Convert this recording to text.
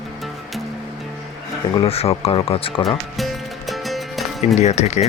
এগুলো সব কারুকাজ করা, ইন্ডিয়া থেকে।